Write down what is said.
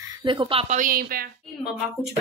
देखो पापा भी यहीं पे हैं, मम्मा कुछ।